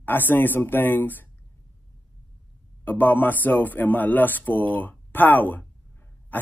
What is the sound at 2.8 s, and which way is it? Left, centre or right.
A man's voice, left.